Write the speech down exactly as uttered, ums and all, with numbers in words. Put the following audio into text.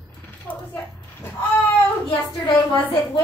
What was it? Oh, yesterday was it?